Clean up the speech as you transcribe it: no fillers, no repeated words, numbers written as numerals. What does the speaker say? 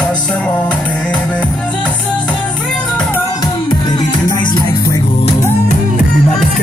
Baby, tonight's like fuego. We bout to.